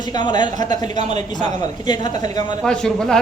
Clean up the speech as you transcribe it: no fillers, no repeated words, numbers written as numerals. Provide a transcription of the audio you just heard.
कामाला आहे, हाताखाली कामाला आहे ती सांगा मला, किती आहेत हाताखाली कामाला? 500 रुपयाला.